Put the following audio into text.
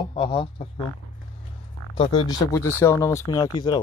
Aha, tak jo. Tak když tak pojďte si, já vám dám aspoň nějaký teda.